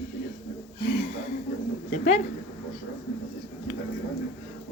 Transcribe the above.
Тепер.